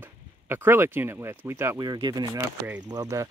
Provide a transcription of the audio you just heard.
acrylic unit with. We thought we were giving it an upgrade. Well, the